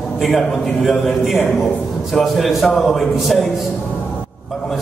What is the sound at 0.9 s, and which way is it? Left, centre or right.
A man's voice, centre.